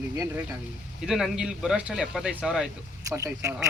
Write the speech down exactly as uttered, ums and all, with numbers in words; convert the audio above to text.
ಏನು ರೇಟ್ ಆಗಿದೆ? ಇದು ನನ್ಗೆ ಇಲ್ಲಿ ಬರೋಷ್ಟರಲ್ಲಿ ಎಪ್ಪತ್ತೈದು ಸಾವಿರ ಆಯಿತು. ಇಪ್ಪತ್ತೈದು ಸಾವಿರ.